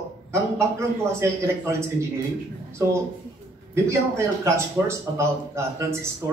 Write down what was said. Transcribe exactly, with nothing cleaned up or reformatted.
Ang background ko kasi ay electronics engineering. So, bibigyan ko kayo ng crash course about uh, transistor.